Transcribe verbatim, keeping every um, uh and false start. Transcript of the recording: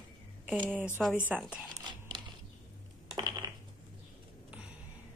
Eh, suavizante.